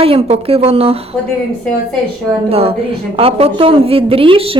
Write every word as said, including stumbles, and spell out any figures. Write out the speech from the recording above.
Поки воно. Подивимося оцей, що Да. одріжемо. А потім відріжемо.